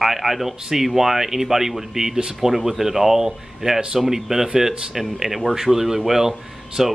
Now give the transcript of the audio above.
I don't see why anybody would be disappointed with it at all. It has so many benefits and it works really, really well. So